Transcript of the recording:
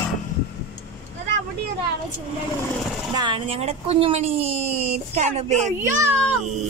അവിടെ ഒരാളെ ചൂണ്ടയിടുന്നു. ഇതാണ് ഞങ്ങളുടെ കുഞ്ഞുമണി ബേബി.